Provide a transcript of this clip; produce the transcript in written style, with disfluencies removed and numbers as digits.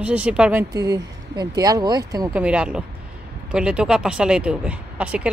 No sé si para el 20 algo es, tengo que mirarlo. Pues le toca pasar la ITV. Así que.